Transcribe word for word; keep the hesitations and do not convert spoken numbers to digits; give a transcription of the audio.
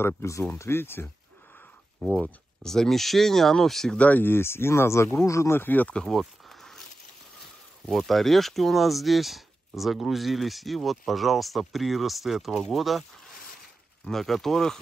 Трапезунд, видите? Вот. Замещение, оно всегда есть. И на загруженных ветках. Вот. Вот орешки у нас здесь загрузились. И вот, пожалуйста, приросты этого года, на которых